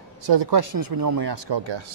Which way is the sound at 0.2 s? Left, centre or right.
Right.